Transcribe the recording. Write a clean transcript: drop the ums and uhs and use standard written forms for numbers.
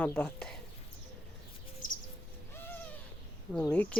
Дати. Великі.